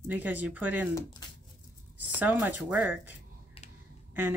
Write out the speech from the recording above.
Because you put in so much work and